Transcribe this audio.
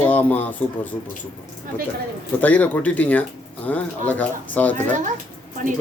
ஆமாம், super super super. இப்போ தயிரை கொட்டிட்டீங்க. அழகா சாதத்தில்.